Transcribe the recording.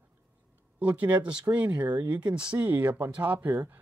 Looking at the screen here, you can see up on top here,